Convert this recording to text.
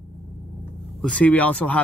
We'll see we also have